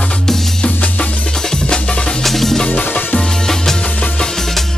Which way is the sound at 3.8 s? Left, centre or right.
Left.